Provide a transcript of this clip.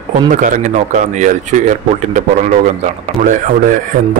ഒന്ന് കറങ്ങി നോക്കാമെന്ന് വിചാരിച്ചു. എയർപോർട്ടിന്റെ പുറം ലോകം എന്താണ്, നമ്മളെ അവിടെ.